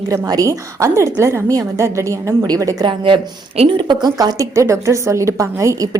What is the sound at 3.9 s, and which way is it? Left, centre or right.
Speech, right.